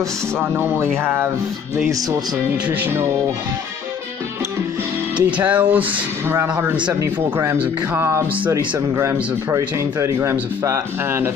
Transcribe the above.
I normally have these sorts of nutritional details, around 174 grams of carbs, 37 grams of protein, 30 grams of fat, and a